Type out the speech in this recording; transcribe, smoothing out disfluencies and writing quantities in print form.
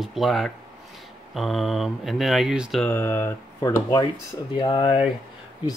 Black. And then I used for the whites of the eye, used